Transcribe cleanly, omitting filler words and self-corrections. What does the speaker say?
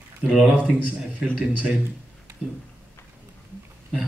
There are a lot of things I felt inside.